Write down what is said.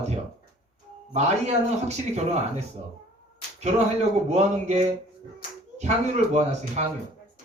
같아요? 마리아는 확실히 결혼 안 했어. 결혼하려고 모아놓은 게 향유를 모아놨어요. 향유.